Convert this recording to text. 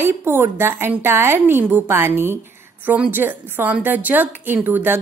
I poured the entire Nimbu Pani from the jug into the